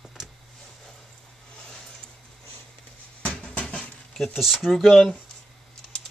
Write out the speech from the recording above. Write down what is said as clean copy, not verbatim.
Get the screw gun.